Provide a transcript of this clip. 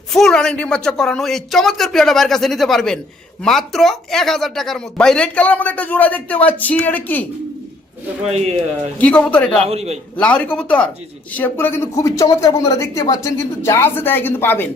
Full running ডিম বাচ্চা করানো এই চমৎকার পেয়ারটা ভাইয়ের কাছে নিতে পারবেন মাত্র 1000 টাকার মধ্যে। ভাই, রেড কালারের মধ্যে একটা জোড়া দেখতে পাচ্ছি, এটা কি? এটা ভাই কি কবুতর এটা? লাহোরি ভাই। লাহোরি কবুতর। জি। শেপগুলো কিন্তু খুবই চমৎকার বন্ধুরা, দেখতে পাচ্ছেন, কিন্তু যা আছে তাই কিন্তু পাবেন।